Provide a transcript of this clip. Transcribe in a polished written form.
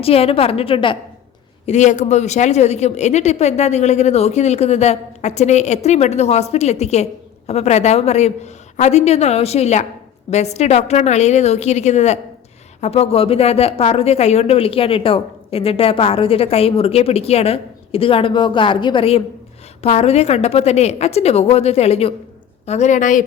ചെയ്യാനും പറഞ്ഞിട്ടുണ്ട്. ഇത് കേൾക്കുമ്പോൾ വിശാൽ ചോദിക്കും, എന്നിട്ടിപ്പോൾ എന്താ നിങ്ങളിങ്ങനെ നോക്കി നിൽക്കുന്നത്? അച്ഛനെ എത്രയും പെട്ടെന്ന് ഹോസ്പിറ്റലിൽ എത്തിക്കേ. അപ്പോൾ പ്രതാപൻ പറയും, അതിന്റെ ഒന്നും ആവശ്യമില്ല, ബെസ്റ്റ് ഡോക്ടറാണ് അളിയനെ നോക്കിയിരിക്കുന്നത്. അപ്പോൾ ഗോപിനാഥ് പാർവതിയെ കൈകൊണ്ട് വിളിക്കുകയാണ് കേട്ടോ. എന്നിട്ട് പാർവതിയുടെ കൈ മുറുകെ പിടിക്കുകയാണ്. ഇത് കാണുമ്പോൾ ഗാർഗി പറയും, പാർവതിയെ കണ്ടപ്പോൾ തന്നെ അച്ഛന്റെ മുഖം ഒന്ന് തെളിഞ്ഞു. അങ്ങനെയാണ് ആ.